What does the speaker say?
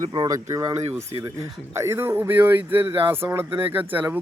പ്രോഡക്റ്റുകളാണ് use ചെയ്തത്. ഇത് ഉപയോഗിച്ച് രാസവളത്തിനേക്കാൾ ചിലവ്